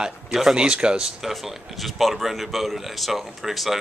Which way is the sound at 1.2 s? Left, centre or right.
Centre.